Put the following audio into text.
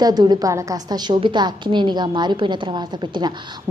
ధూళిపాళ కాస్త శోభిత అక్కినేనిగా మారిపోయిన తర్వాత పెట్టిన.